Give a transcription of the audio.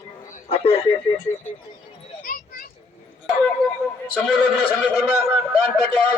આપે. સમૂહ લગ્ન સમિતિમાં દાન પેટી.